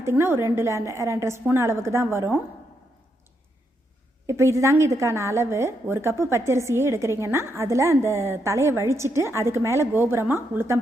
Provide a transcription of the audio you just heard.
பார்த்திங்கன்னா ஒரு 2-2.5 ஸ்பூன் அளவுக்கு தான் வரும். இப்போ இதுதாங்க இதுக்கான அளவு. ஒரு கப்பு பச்சரிசியே எடுக்கிறீங்கன்னா அதில் அந்த தலையை வழிச்சிட்டு அதுக்கு மேலே கோபுரமாக உளுத்தம்.